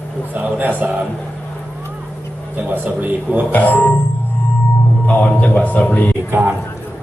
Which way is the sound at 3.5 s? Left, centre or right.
Left.